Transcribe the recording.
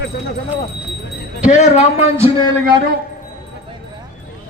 K Ramanjaneyulu గారు.